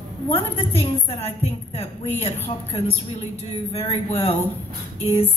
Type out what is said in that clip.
One of the things that I think that we at Hopkins really do very well is